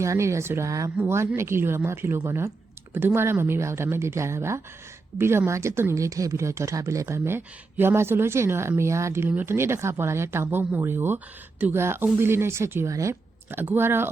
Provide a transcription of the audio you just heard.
များနေတယ်ဆိုတာမှိုက2ကီလိုမှဖြစ်လို့ပေါ့နော်။ဘယ်သူမှလည်းမမေးပါဘူး၊ဒါမဲ့ပြပြတာပါ။ပြီးတော့မှကြက်သွန်လေးထည့်ပြီးတော့ကြော်ထားပေးလိုက်ပါမယ်။ရွာမှာဆိုလို့ရှိရင်တော့အမေကဒီလိုမျိုးတစ်နေ့တစ်ခါပေါ်လာတဲ့တောင်ပုတ်မှိုတွေကိုသူကအုံသီးလေးနဲ့ချက်ကြွေပါတယ်။အခုကတော့